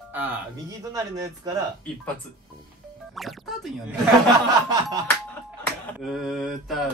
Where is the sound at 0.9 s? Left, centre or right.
Centre.